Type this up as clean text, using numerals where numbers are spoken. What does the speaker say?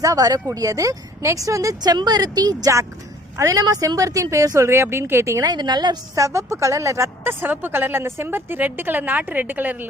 வரக்கூடியது. நெக்ஸ்ட் வந்து செம்பருத்தி ஜாக். அது என்னமா செம்பருத்தின்னு பேர் சொல்றேன் அப்படின்னு கேட்டீங்கன்னா, இது நல்ல சிவப்பு கலர்ல, ரத்த சிவப்பு கலர்ல, அந்த செம்பருத்தி ரெட் கலர், நாட்டு ரெட் கலர்.